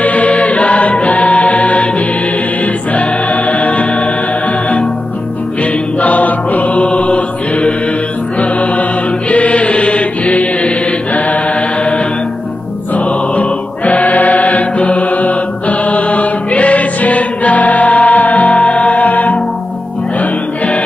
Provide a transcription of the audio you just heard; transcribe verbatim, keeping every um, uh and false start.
Denize bin dokuz yüz kırk ikide soğuk ve kıtlık içinde.